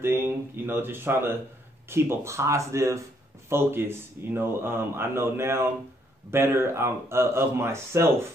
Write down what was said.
Thing, you know, just trying to keep a positive focus. You know, I know now better of myself.